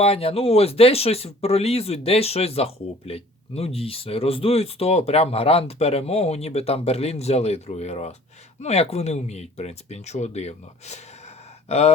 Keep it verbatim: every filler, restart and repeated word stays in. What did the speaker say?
Ну, ось десь щось пролізуть, десь щось захоплять. Ну, дійсно, і роздують з того прям гранд перемогу, ніби там Берлін взяли другий раз. Ну, як вони вміють, в принципі, нічого дивного.